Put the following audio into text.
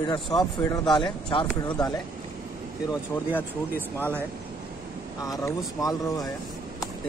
Feeder सब feeder डाले, 4 feeder डाले, फिर वो छोड़ दिया। छोटी स्मॉल है, रहू स्मॉल रहू है।